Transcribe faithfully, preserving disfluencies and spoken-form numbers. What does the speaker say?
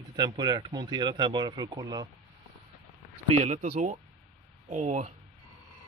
Lite temporärt monterat här bara för att kolla spelet och så. Och.